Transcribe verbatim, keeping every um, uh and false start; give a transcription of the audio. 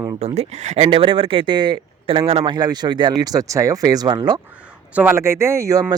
ఉంటుంది. అండ్ ఎవరెవరికైతే తెలంగాణ మహిళా విశ్వవిద్యాలయం సీట్స్ వచ్చాయో ఫేజ్ వన్లో, సో వాళ్ళకైతే యూఎంఎస్.